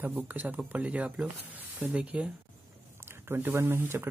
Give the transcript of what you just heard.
था बुक के साथ, वो पढ़ लीजिएगा आप लोग। फिर देखिए 21 में ही चैप्टर।